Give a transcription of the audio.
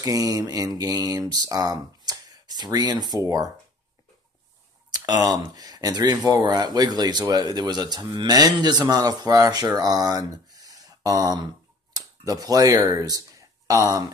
Game in games 3 and 4. And 3 and 4 were at Wiggly, so there was a tremendous amount of pressure on the players.